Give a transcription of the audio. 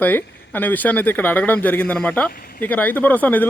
అనే విషయాన్ని అయితే ఇక్కడ అడగడం జరిగిందనమాట. ఇక రైతు భరోసా నిధులు.